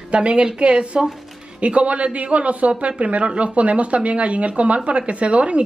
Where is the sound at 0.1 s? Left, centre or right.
Right.